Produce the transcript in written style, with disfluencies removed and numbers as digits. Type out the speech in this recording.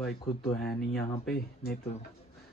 भाई खुद तो है नहीं यहाँ पे, नहीं तो।